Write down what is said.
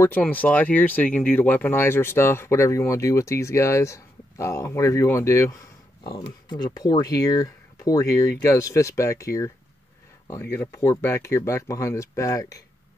Ports on the side here, so you can do the weaponizer stuff, whatever you want to do with these guys, whatever you want to do. There's a port here, port here. You got his fist back here. You got a port back here, back behind his back.